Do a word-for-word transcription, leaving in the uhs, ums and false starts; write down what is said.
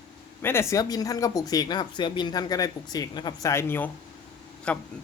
แม้แต่เสือบินท่านก็ปลุกเสกนะครับ เสือบินท่านก็ได้ปลุกเสกนะครับ สายเหนียว ครับ